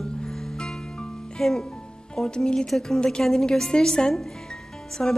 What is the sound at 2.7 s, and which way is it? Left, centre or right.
Speech, centre.